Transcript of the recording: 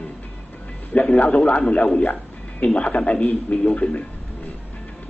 لكن اللي عاوز أقوله عنه الأول يعني انه حكم امين مليون في المية.